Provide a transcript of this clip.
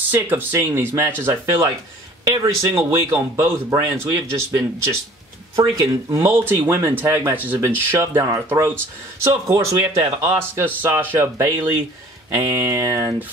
Sick of seeing these matches. I feel like every single week on both brands, we have just been just freaking multi-women tag matches have been shoved down our throats. So, of course, we have to have Asuka, Sasha, Bayley, and